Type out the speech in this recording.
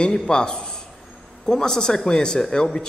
N passos. Como essa sequência é obtida